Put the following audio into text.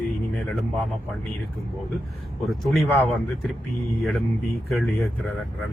இனிமேல் எழும்பாம பண்ணி இருக்கும்போது ஒரு துணிவா வந்து திருப்பி எழும்பி கேள்வி கேட்கிறதுன்ற.